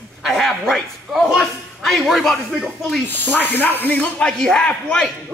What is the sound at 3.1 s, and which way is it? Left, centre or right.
Speech, left.